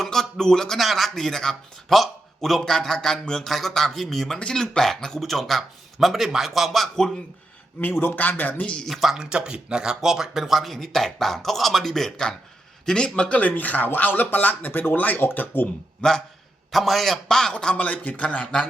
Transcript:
ก็ดูแล้วก็น่ารักดีนะครับ เพราะอุดมการณ์ทางการเมืองใครก็ตามที่มีมันไม่ใช่เรื่องแปลกนะคุณผู้ชมครับ มันไม่ได้หมายความว่าคุณมีอุดมการณ์แบบนี้อีกฝั่งหนึ่งจะผิดนะครับ ก็เป็นความคิดเห็นที่แตกต่างเขาก็เอามาดีเบตกัน ทีนี้มันก็เลยมีข่าวว่าเอ้าแล้วป้าลักษณ์เนี่ยไปโดนไล่ออกจากกลุ่มนะทำไมอ่ะป้าเขาทำอะไรผิดขนาดนั้น